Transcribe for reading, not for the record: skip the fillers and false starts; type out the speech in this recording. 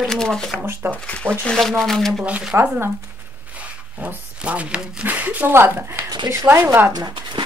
Вернула, потому что очень давно она у меня была заказана. Господи. Ну ладно, пришла и ладно.